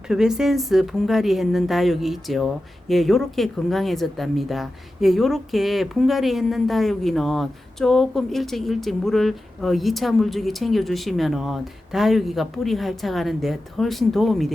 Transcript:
퓨베센스 분갈이 했는 다육이 있죠. 예, 요렇게 건강해졌답니다. 예, 요렇게 분갈이 했는 다육이는 조금 일찍 일찍 물을 2차 물주기 챙겨주시면은 다육이가 뿌리 활착하는데 훨씬 도움이